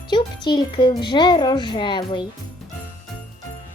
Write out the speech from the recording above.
Тюб тільки вже рожевий.